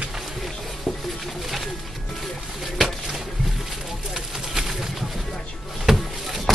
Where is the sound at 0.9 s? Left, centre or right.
Centre.